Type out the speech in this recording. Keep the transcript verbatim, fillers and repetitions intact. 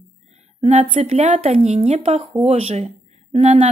На цыплят они не похожи, на.